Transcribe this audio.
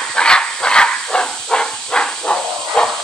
(no speech)